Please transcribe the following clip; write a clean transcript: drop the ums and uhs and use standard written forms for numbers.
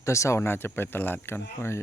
แต่เช้าน่าจะไปตลาดก่อน ค่อย